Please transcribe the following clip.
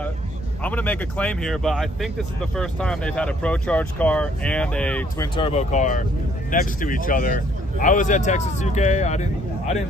I'm gonna make a claim here, but I think this is the first time they've had a ProCharged car and a twin turbo car next to each other. I was at Texas UK. I didn't.